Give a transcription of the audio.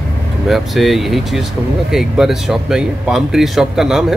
तो मैं आपसे यही चीज़ कहूँगा कि एक बार इस शॉप में आइए। Palm tree shop का नाम है।